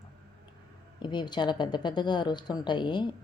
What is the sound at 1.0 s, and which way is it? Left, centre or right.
Speech, centre.